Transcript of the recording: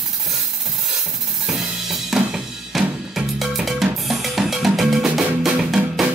(no speech)